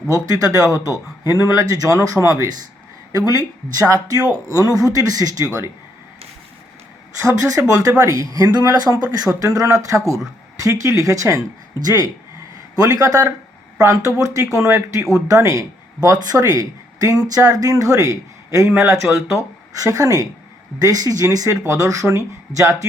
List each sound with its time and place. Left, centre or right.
0.3 s speech: right
7.2 s speech: right
12.7 s speech: right